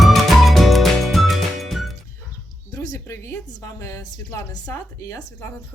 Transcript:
Друзі, привіт! З вами Світлана Сад і я, Світлана.